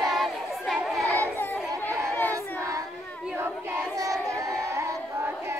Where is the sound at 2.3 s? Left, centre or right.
Right.